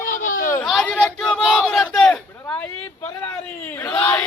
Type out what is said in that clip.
രാജിവെക്കുമോ പുറത്ത്? പിണറായി ഭരണാരി.